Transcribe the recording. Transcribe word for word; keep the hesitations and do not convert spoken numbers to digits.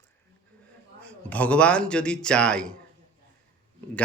ভগবান যদি চায়।